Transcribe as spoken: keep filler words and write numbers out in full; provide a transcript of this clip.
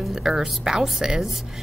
Or spouses.